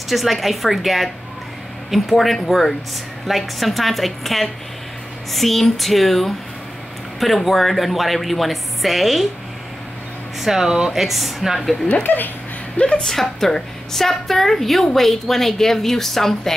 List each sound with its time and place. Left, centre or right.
0.1 s a woman's voice: centre
10.4 s a woman's voice: centre
11.9 s speech: left
12.7 s speech: left
13.0 s a woman's voice: centre